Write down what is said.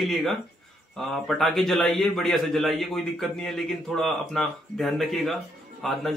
लीजिएगा। पटाखे जलाइए, बढ़िया से जलाइए, कोई दिक्कत नहीं है, लेकिन थोड़ा अपना ध्यान रखिएगा, हाथ ना।